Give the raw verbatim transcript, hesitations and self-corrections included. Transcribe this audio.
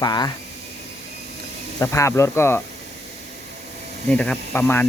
ฝา สภาพรถก็ นี่นะครับประมาณ